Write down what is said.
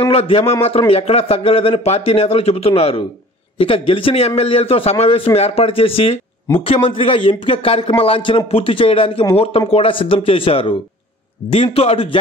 ధీమా మాత్రం ఎక్కడా తగ్గలేదని పార్టీ నేతలు చెబుతున్నారు. ఇక గెలిచిన ఎమ్మెల్యేలతో సమావేశం ఏర్పాటు చేసి ముఖ్యమంత్రిగా ఎంపిక కార్యక్రమ లాంఛనం పూర్తి చేయడానికి ముహూర్తం కూడా సిద్ధం చేశారు. దీంతో అటు